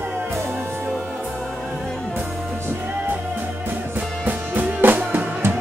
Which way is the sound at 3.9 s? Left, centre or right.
Right.